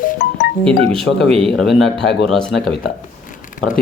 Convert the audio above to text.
ఇది విశ్వకవి రవీంద్రనాథ్ ఠాగూర్ రాసిన కవిత. ప్రతి